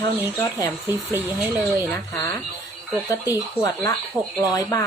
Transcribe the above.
ท่านี้ก็แถมฟรีๆให้เลยนะคะ ปกติขวดละ 600 บาท